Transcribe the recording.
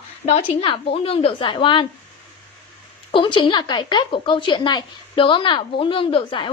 Đó chính là Vũ Nương được giải oan. Cũng chính là cái kết của câu chuyện này, được không nào? Vũ Nương được giải